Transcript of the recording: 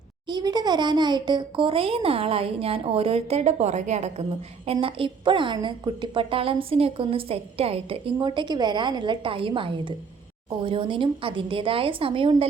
ഇവിടെ വരാനായിട്ട് കുറേ നാളായി ഞാൻ ഓരോരുത്തരുടെ പുറകെ നടക്കുന്നു. എന്നാൽ ഇപ്പോഴാണ് കുട്ടിപ്പട്ടാളംസിനെയൊക്കെ ഒന്ന് സെറ്റായിട്ട് ഇങ്ങോട്ടേക്ക് വരാനുള്ള ടൈമായത്. ഓരോന്നിനും അതിന്റേതായ സമയമുണ്ടല്ലോ.